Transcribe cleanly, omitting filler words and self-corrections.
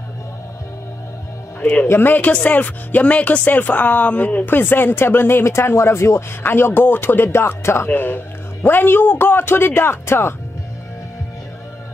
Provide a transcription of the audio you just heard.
Yes. You make yourself presentable, name it and what have you, and you go to the doctor. Yes. When you go to the doctor,